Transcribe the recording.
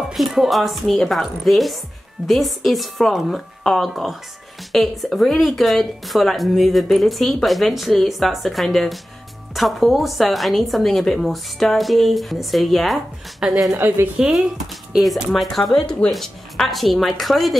People ask me about this. This is from Argos. It's really good for like movability, but eventually it starts to kind of topple, so I need something a bit more sturdy. So yeah, and then over here is my cupboard, which actually my clothing.